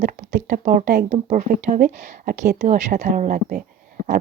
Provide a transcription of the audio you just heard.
প্রত্যেকটা পরোটা একদম পারফেক্ট হবে আর খেতেও অসাধারণ লাগবে। আর